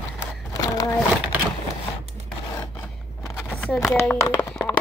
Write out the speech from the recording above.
Alright. So there you have